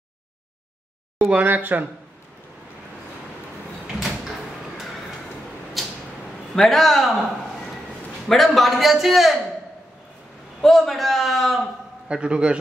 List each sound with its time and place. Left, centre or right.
1.3 s speech: right
5.8 s a sound: centre
6.5 s a man's voice: centre
8.3 s a man's voice: centre
10.6 s a man's voice: centre
12.1 s a man's voice: centre